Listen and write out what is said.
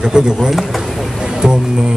15 χρόνια των.